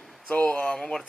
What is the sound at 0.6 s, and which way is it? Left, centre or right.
Speech, centre.